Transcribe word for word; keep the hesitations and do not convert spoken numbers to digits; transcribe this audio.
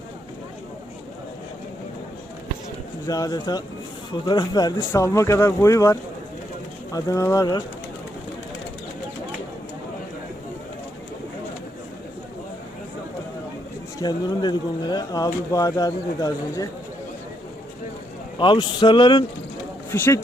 Bize adeta fotoğraf verdi. Salma kadar boyu var. Adanalar var. İskenderun dedik onlara. Abi Bağdadi dedi az önce. Abi şu sarıların fişek.